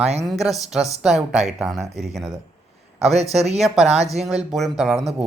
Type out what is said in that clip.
ഭയങ്കര സ്ട്രെസ്ഡ് ഔട്ടായിട്ടാണ് ഇരിക്കുന്നത്. അവർ ചെറിയ പരാജയങ്ങളിൽ പോലും തളർന്നു.